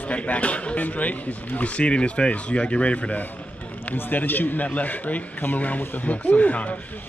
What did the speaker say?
Step back. Straight. You can see it in his face. You got to get ready for that. Instead of shooting that left straight, come around with the hook sometime.